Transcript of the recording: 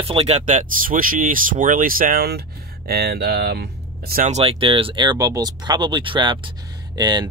Definitely got that swishy, swirly sound, and it sounds like there's air bubbles probably trapped in.